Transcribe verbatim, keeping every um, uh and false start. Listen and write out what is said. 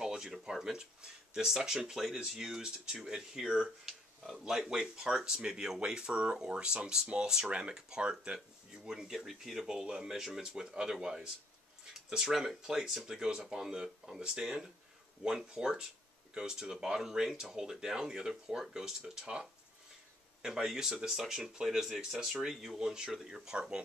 Department. This suction plate is used to adhere uh, lightweight parts, maybe a wafer or some small ceramic part that you wouldn't get repeatable uh, measurements with otherwise. The ceramic plate simply goes up on the, on the stand. One port goes to the bottom ring to hold it down, the other port goes to the top. And by use of this suction plate as the accessory, you will ensure that your part won't